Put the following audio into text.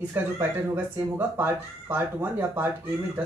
इसका जो पैटर्न होगा सेम होगा, पार्ट 1 या पार्ट ए में 10।